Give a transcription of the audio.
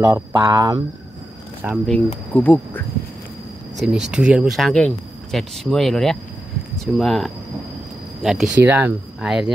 Lorpam samping gubuk jenis durian musangking jadi semua ya lur ya, cuma nggak disiram airnya.